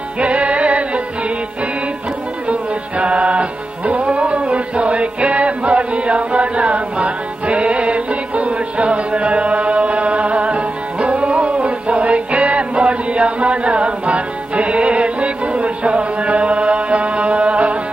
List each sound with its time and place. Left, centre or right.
0.2 s music: right
2.4 s music: right